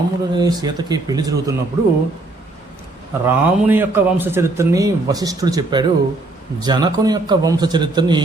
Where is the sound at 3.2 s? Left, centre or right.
Centre.